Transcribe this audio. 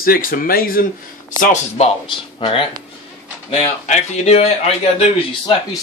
Six amazing sausage balls. All right. Now, after you do that, all you got to do is you slap these